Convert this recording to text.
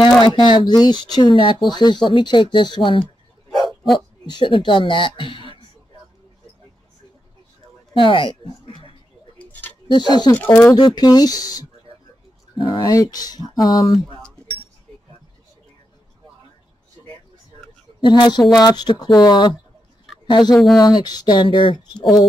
Now I have these two necklaces. Let me take this one. Oh, shouldn't have done that. All right. This is an older piece. All right. It has a lobster claw, has a long extender. It's old.